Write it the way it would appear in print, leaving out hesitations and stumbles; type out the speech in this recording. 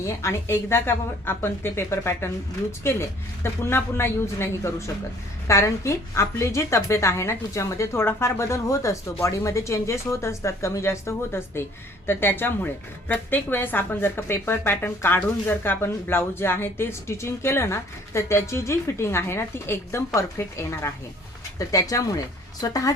आणि एकदा का आपण ते paper pattern use केले तर पुन्हा पुन्हा यूज नाही करू शकत, कारण की आपली जी तब्येत आहे ना तिच्यामध्ये थोडाफार बदल होत असतो, बॉडीमध्ये चेंजेस होत असतात, कमी जास्त होत असते. तर त्याच्यामुळे प्रत्येक वेळेस आपण जर का पेपर पॅटर्न काढून जर का आपण ब्लाऊज जे आहे ते स्टिचिंग केलं ना, तर त्याची जी फिटिंग आहे ना ती एकदम परफेक्ट येणार आहे. तर त्याच्यामुळे स्वतः.